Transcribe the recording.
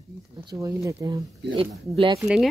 अच्छा वही लेते हैं, एक ब्लैक लेंगे।